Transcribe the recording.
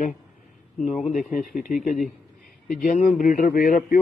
नोक देखें इसकी, ठीक है जी। ये genuine breeder pair है, प्योर।